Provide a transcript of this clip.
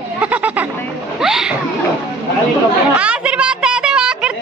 आशीर्वाद दे दे।